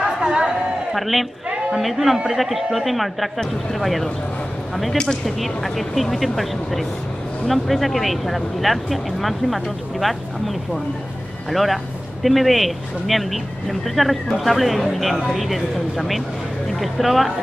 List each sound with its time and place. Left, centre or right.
0.0 s chatter: centre
0.9 s speech: centre
5.2 s speech: centre